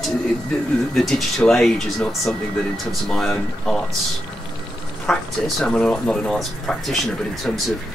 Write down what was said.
The digital age is not something that, in terms of my own arts practice, I'm not an arts practitioner, but in terms of